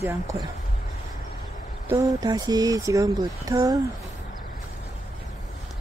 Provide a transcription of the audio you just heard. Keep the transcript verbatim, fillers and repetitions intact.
않고요. 또 다시 지금부터.